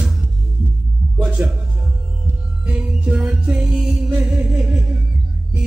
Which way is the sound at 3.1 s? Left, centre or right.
Centre.